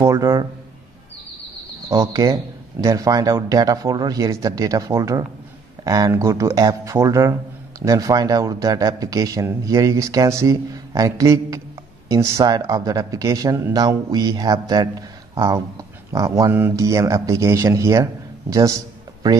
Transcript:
Folder. Okay, then find out data folder. Here is the data folder, and go to app folder, then find out that application. Here you guys can see, and click inside of that application. Now we have that 1DM application here. Just press.